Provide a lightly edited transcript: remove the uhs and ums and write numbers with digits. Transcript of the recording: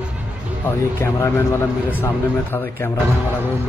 और ये कैमरामैन वाला मेरे सामने में था, तो कैमरामैन वाला को।